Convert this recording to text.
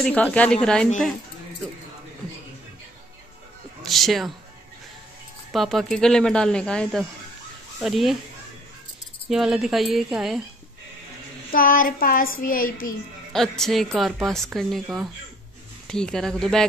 दिखा क्या लिख रहा है इन पे। अच्छा, पापा के गले में डालने का है तो। और ये वाला दिखाइए क्या है? कार पास VIP। अच्छा, कार पास करने का, ठीक है, रख दो बैग।